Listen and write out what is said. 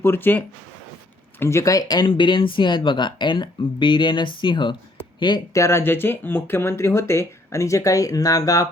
मणिपूरचे जे काही एन बिरेन सिंह आहेत बघा, एन बिरेन सिंह हे त्या राज्याचे मुख्यमंत्री होते. आणि जे काही नागा,